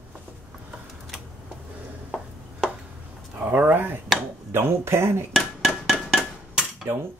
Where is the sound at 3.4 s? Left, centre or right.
Right.